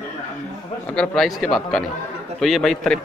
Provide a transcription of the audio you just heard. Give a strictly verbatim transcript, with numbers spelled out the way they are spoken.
अगर प्राइस की बात करें तो ये भाई।